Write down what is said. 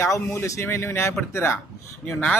ಯಾವ ಮೂಲೆ ಸೀಮೆಯಲ್ಲಿ ನೀವು ನ್ಯಾಯ ಪಡ್ತೀರಾ? ನೀವು ನಾಳೆ.